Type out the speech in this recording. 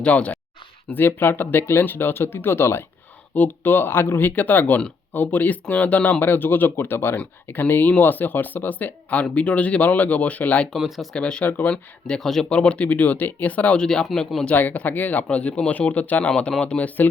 যাওয়া যায়। যে ফ্ল্যাটটা দেখলেন সেটা হচ্ছে তৃতীয় তলায়। উক্ত আগ্রহী ক্রেতাগণ উপরে স্ক্রিনে দেওয়া নাম্বারে যোগাযোগ করতে পারেন। এখানে ইমো আছে, হোয়াটসঅ্যাপ আছে। আর ভিডিওটা যদি ভালো লাগে অবশ্যই like, comment, subscribe, share করবেন। দেখা হচ্ছে পরবর্তী ভিডিওতে। এছাড়াও যদি আপনার কোনো জায়গা থাকে, আপনারা যদি প্রমোশন করতে চান, আমাদের মাধ্যমে সেল।